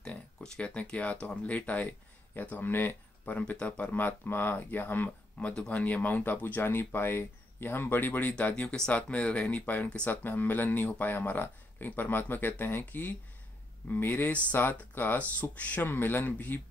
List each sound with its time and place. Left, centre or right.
0.0 s speech: centre; by 5.5 s left
5.5 s speech: centre
10.2 s speech: left
14.3 s speech: centre
14.6 s speech: left